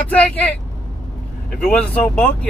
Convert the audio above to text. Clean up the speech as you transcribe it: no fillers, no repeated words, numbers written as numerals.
Take it. If it wasn't so bulky,